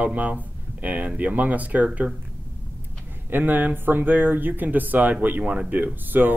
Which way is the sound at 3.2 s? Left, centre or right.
Right.